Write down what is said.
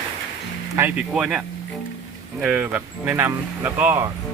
ให้ผีกล้วยเนี่ย แบบแนะนำแล้วก็